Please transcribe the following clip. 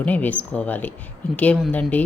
వేసుకోవాలి. ఇంకేముందండి?